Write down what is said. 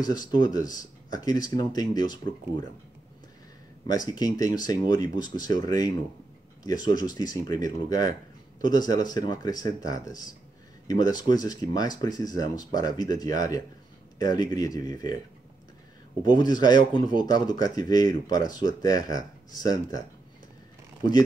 Coisas todas aqueles que não têm Deus procuram, mas que quem tem o Senhor e busca o seu reino e a sua justiça em primeiro lugar, todas elas serão acrescentadas. E uma das coisas que mais precisamos para a vida diária é a alegria de viver. O povo de Israel, quando voltava do cativeiro para a sua terra santa, podia